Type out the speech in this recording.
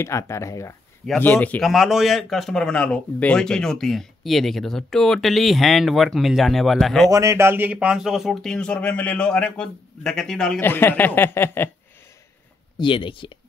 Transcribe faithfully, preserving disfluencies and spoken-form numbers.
आता रहेगा। ये या तो देखिए, कमा लो या कस्टमर बना लो, दो ही चीज होती है। ये देखिए दोस्तों, totally hand work मिल जाने वाला है। लोगों ने डाल दिया कि पाँच सौ का सूट तीन सौ रुपए में ले लो, अरे कोई डकैती डाल के थोड़ी ला रहे हो। ये देखिए।